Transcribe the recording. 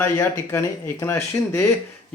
या ठिकाणी एकनाथ शिंदे.